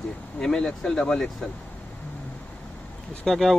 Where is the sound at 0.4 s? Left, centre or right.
Centre.